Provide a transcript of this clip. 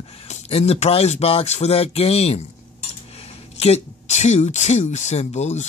in the prize box for that game. Get two symbols.